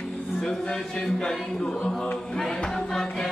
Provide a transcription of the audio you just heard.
Sương rơi trên cánh lụa hồng.